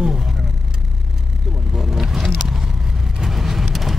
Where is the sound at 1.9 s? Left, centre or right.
Centre.